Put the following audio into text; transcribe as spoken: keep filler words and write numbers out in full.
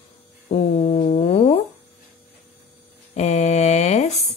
O S.